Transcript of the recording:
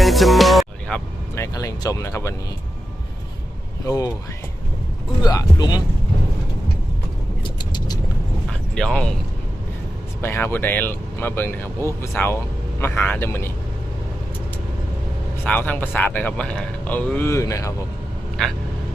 สวัสดีครับแม็กคะเลงจมนะครับวันนี้ โอ้ย เอื้อหลุม อ่ะเดี๋ยวห้อง ไปหาผู้ใดมาเบิ่งนะครับโอ้ผู้สาวมาหาเดี๋ยวมื้อนี้ สาวทางประสาทนะครับมาหาเออนะครับผมอ่ะ